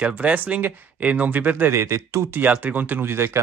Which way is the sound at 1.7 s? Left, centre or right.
Right.